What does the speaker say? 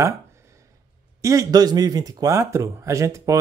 E em 2024, a gente